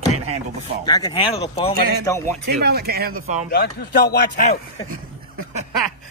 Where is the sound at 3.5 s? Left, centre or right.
Left.